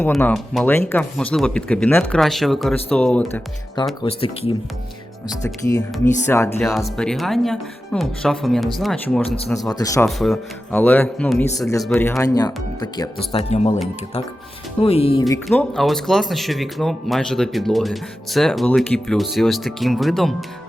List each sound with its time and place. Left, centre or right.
0.0 s speech: centre
4.0 s speech: centre
10.1 s speech: centre; by 13.7 s left
14.8 s speech: centre
15.4 s speech: centre